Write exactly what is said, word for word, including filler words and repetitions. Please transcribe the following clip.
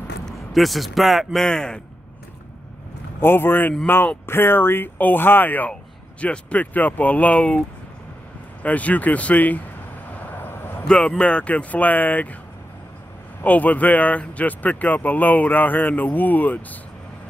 This is Batman over in Mount Perry, Ohio. Just picked up a load. As you can see, the American flag over there. Just picked up a load out here in the woods.